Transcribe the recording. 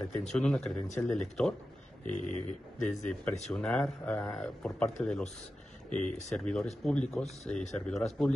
Retención de una credencial de elector, desde presionar por parte de los servidores públicos, servidoras públicas.